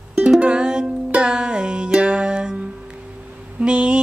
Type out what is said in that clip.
รักได้อย่าง นี้